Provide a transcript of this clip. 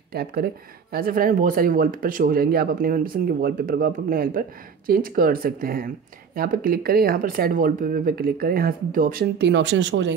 Tap करें। यहाँ से फ्रेंड बहुत सारी वॉलपेपर शो हो जाएंगे। आप अपने मनपसंद के वॉलपेपर को आप अपने मोबाइल पर चेंज कर सकते हैं। यहाँ पर क्लिक करें, यहाँ पर सेट वॉलपेपर पर क्लिक करें। यहाँ से दो ऑप्शन तीन ऑप्शन शो हो जाएंगे।